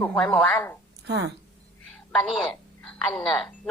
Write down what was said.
ถูกหวยเมื่อวาน ค่ะ บัดนี้ อันน่ะ